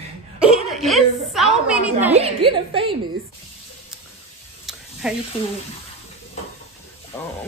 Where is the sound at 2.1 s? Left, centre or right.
Centre.